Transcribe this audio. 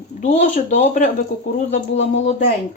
Дуже добре, аби кукурудза була молоденька.